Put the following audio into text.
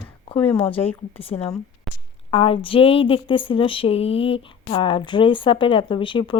খুবই মজাই করতেছিলাম। আর যেই দেখতেছিল সেই ড্রেস আপের এত বেশি।